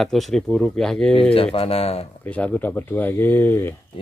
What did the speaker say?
Rp100.000 iki. Javana. Beli satu dapat dua iki.